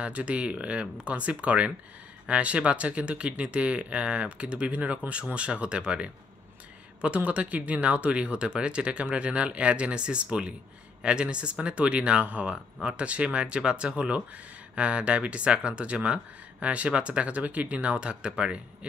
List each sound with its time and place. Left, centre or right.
0.0 s speech: right
7.2 s speech: right
17.9 s speech: centre